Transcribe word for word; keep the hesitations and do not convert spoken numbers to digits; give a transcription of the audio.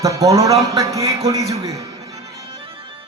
তা বলরামটা কে কলিযুগে?